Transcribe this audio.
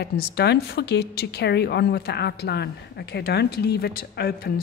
Don't forget to carry on with the outline. Okay, don't leave it open.